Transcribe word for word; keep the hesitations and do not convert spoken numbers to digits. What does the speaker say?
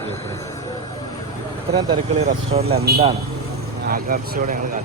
ഇത്രയും തിരക്കുള്ള ഈ റെസ്റ്റോറൻറ്റിൽ എന്താണ്? ആകാംക്ഷയോടെ ഞങ്ങൾ.